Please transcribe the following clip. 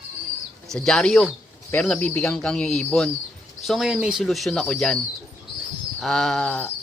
Sa dyaryo. Pero nabibigangkang yung ibon. So ngayon may solusyon ako dyan.